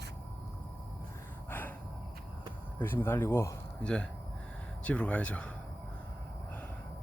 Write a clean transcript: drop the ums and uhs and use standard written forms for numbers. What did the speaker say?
열심히 달리고 이제 집으로 가야죠.